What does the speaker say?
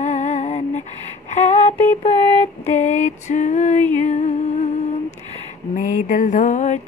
Happy birthday to you. May the Lord